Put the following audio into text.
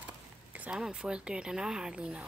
Because I'm in fourth grade and I hardly know.